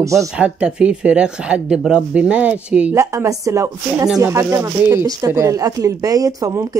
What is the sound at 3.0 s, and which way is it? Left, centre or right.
Speech, right.